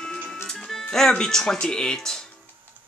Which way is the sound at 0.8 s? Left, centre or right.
Centre.